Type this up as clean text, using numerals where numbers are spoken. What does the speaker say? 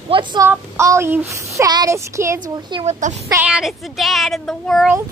What's up, all you fattest kids? We're here with the fattest dad in the world.